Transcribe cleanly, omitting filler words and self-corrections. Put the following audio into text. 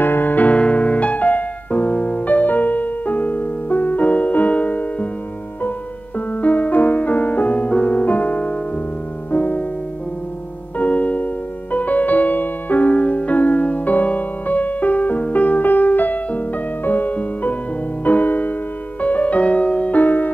(no speech)